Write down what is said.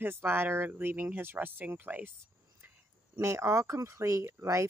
His ladder, leaving his resting place. May all complete life.